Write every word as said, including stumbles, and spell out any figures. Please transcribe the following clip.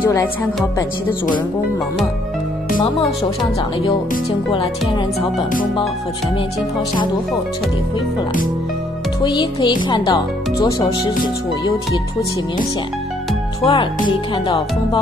就来参考本期的主人公萌萌。萌萌手上长了疣，经过了天然草本封包和全面浸泡杀毒后，彻底恢复了。图一可以看到左手食指处疣体凸起明显，图二可以看到封包。